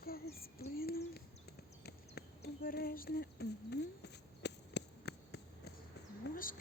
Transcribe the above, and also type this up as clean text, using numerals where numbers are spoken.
Спину обережно. Угу. Ножки.